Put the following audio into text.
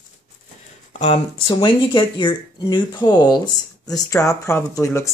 So when you get your new poles, the strap probably looks